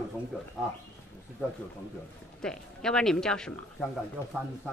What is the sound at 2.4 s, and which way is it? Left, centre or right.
Speech, centre.